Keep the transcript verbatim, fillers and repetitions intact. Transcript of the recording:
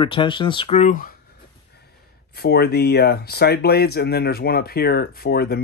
Retention screw for the uh, side blades, and then there's one up here for the